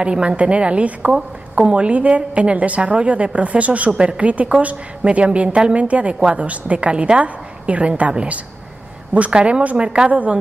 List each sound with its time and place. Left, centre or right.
0.0 s a woman's voice: right